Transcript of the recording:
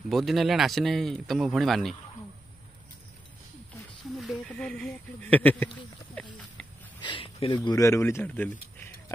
ବହୁତ ଦିନ ହେଲାଣି ଆସିନାହିଁ ତମ ଭଉଣୀ ମାନି। ହେଲେ ଗୁରୁବାର ବୋଲି ଛାଡ଼ିଦେଲି।